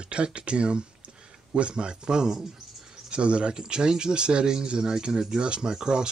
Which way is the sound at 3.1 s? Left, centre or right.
Right.